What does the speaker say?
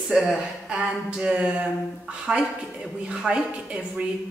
We hike every